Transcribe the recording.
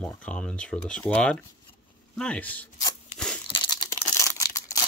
More commons for the squad. Nice.